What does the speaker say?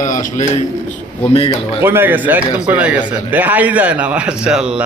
আসলে কমে গেল ভাই। কমে গেছে, একদম কমে গেছে, দেখাই যায় না মাশাআল্লাহ।